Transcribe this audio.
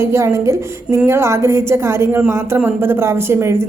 പറയുകയാണെങ്കിൽ നിങ്ങൾ ആഗ്രഹിച്ച കാര്യങ്ങൾ മാത്രം 9 പ്രാവശ്യം എഴുതി.